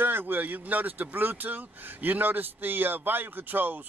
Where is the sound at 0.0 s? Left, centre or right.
Right.